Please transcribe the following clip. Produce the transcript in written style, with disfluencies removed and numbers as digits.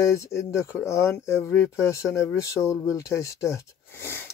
Says in the Quran, every person, every soul will taste death.